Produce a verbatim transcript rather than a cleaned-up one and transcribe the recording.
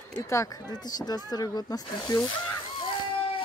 Итак, две тысячи двадцать второй год наступил.